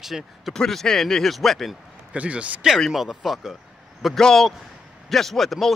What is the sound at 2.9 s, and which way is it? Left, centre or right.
Speech, centre.